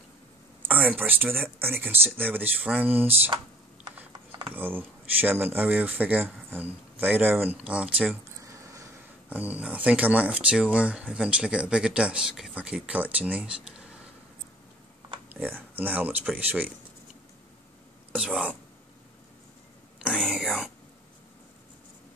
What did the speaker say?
I'm impressed with it, and he can sit there with his friends. Little Shem and Oyo figure, and Vader and R2. And I think I might have to eventually get a bigger desk if I keep collecting these. Yeah, and the helmet's pretty sweet as well. There you go.